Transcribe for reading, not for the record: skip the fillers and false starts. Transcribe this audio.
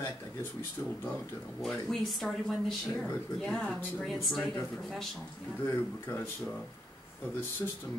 Fact, I guess we still don't in a way. We started one this year. But Yeah, we it was very reinstated difficult professional. to do because of the system.